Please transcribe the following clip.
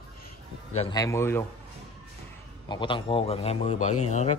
Gần 20 luôn. Một cái tăng phô gần 20 bởi vì nó rất.